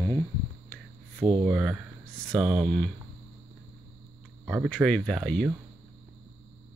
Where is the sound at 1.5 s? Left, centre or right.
Centre.